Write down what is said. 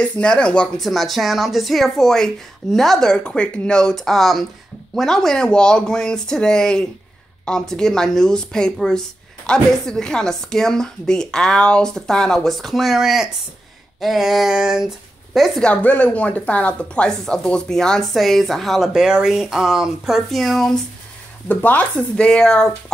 It's Netta and welcome to my channel. I'm just here for another quick note. When I went in Walgreens today to get my newspapers, I basically kind of skim the aisles to find out what's clearance. And basically, I really wanted to find out the prices of those Beyonce's and Halle Berry perfumes. The box is there.